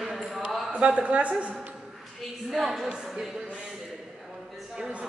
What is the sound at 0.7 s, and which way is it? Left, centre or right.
Speech, right.